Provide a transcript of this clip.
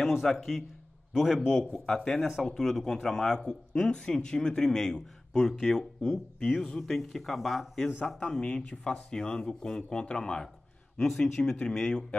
Temos aqui do reboco até nessa altura do contramarco 1,5 cm, porque o piso tem que acabar exatamente faceando com o contramarco. 1,5 cm é